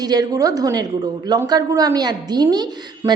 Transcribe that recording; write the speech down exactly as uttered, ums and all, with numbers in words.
জিরের গুঁড়ো, ধনের গুঁড়ো, লঙ্কার গুঁড়ো আমি আর দিইনি। মানে।